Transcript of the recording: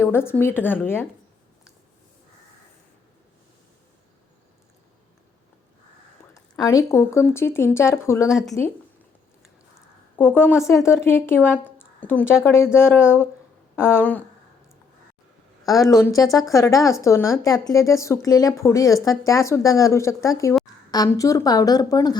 एवढंच मीठ घालूया. आणि कोकमची 3-4 फुलं घातली. कोकम असेल तर ठीक, किंवा तुमच्याकडे जर लोणच्याचा खरडा असतो ना, त्यातल्या ज्या सुकलेल्या फोडी असतात त्यासुद्धा घालू शकता किंवा आमचूर पावडर पण.